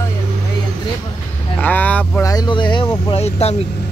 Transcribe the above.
Y el trípode. Ah, por ahí lo dejemos, por ahí está mi.